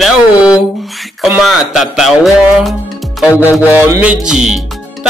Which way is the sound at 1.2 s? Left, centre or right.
Centre.